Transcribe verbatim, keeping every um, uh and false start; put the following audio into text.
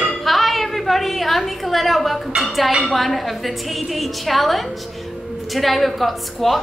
Hi everybody, I'm Nicoletta. Welcome to day one of the T D Challenge. Today we've got squats.